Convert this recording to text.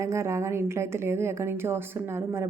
గారు రాగానే ఇంట్లో అయితే లేదు, ఎక్కడి నుంచో వస్తున్నారు. మరి.